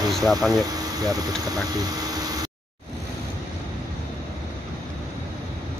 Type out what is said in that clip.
Selatan yuk, biar lebih dekat lagi.